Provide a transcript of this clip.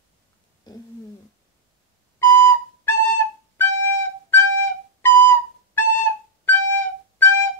Mm-hmm.